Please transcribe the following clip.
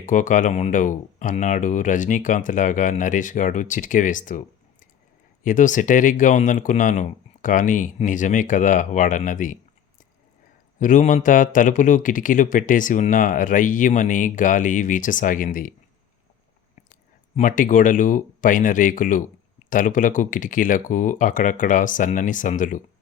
ఎక్కువ కాలం ఉండవు అన్నాడు రజనీకాంత్ లాగా నరేష్ గాడు చిటికె వేస్తూ. ఏదో సెటైరిక్గా ఉందనుకున్నాను, కానీ నిజమే కదా వాడన్నది. రూమంతా తలుపులు కిటికీలు పెట్టేసి ఉన్న రయ్యమని గాలి వీచసాగింది. మట్టి గోడలు, పైన రేకులు, తలుపులకు కిటికీలకు అక్కడక్కడ సన్నని సందులు.